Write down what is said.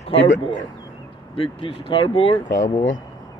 Cardboard. Big piece of cardboard. Cardboard.